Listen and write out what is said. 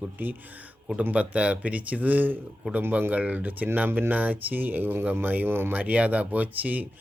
குட்டி குடும்பத்தை பிரிச்சுது, குடும்பங்கள் சின்ன பின்ன ஆச்சு, இவன் மரியாதை போச்சு.